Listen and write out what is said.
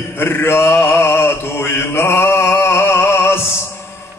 Рятуй нас.